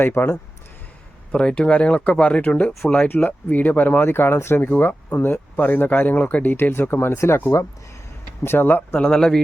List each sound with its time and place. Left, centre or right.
0.0 s speech: left
1.3 s speech: left
2.8 s a man's voice: centre
3.2 s speech: left
6.6 s speech: left
7.1 s speech: left
8.4 s speech: left
9.0 s a man's voice: centre